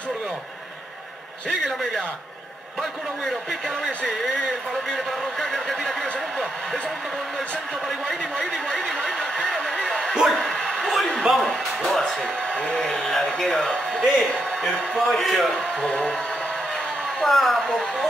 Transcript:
Zurdo. Sigue la Mela. Va el Kun Agüero, pica la Messi. El balón viene para Roncaglia, Argentina tiene el segundo. El segundo con el centro para Higuaín, Higuaín, Higuaín, Higuaín, el arquero, lo mira. ¡Gol! ¡Gol! ¡Vamos! 2-0. El arquero. ¡El Pocho! ¡Vamos,